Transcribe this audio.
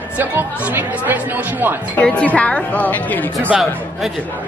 Simple, sweet, the spirits know what you want. You're too powerful. And here you go. Too powerful. Thank you.